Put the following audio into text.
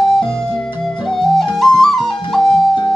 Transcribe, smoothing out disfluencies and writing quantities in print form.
(no speech)